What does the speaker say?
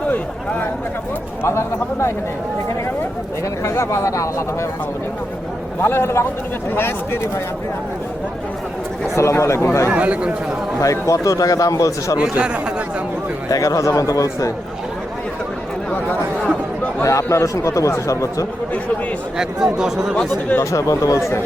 বাজারে খাবো না, এখানে এখানে খাবো, এখানে খাওয়া বাজারে আলাদা হয়ে খাবো। ভালো হলো বাগুন। আসসালামু আলাইকুম ভাই। ওয়ালাইকুম সালাম। ভাই, কত টাকা দাম বলছে সর্বোচ্চ? 11,000 দাম বলছে ভাই। 11,000 মতো বলছে। ভাই, আপনার রসুন কত বলছে সর্বোচ্চ? একদম 10,000 বলছে। 10,000 পর্যন্ত বলছে।